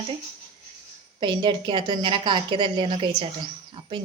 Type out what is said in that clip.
Paint അടിക്കാത്ത ഇങ്ങനെ ആക്കിയതല്ലേ എന്നൊക്കെ ചോദിച്ചാട്ടെ. അപ്പം.